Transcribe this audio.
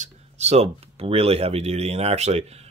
Still really heavy duty, and actually